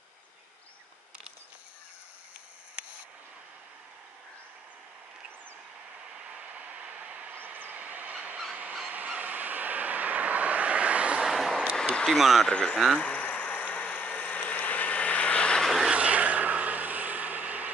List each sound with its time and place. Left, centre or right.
6.1 s vehicle: right
7.3 s train: right
8.8 s vehicle: right
11.2 s a sound: centre
11.7 s a sound: centre
12.1 s speech: centre
12.4 s speech: centre
13.0 s vehicle: left
13.3 s vehicle: left
13.7 s a sound: left
13.9 s vehicle: left
15.9 s vehicle: right